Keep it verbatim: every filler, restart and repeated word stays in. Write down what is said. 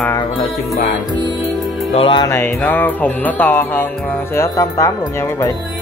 Có thể trưng bày. Đô la này nó thùng nó to hơn xê ét tám tám luôn nha quý vị.